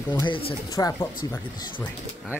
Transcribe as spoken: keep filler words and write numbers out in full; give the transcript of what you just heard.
Go ahead and set the trap up, see if I get this straight. All right.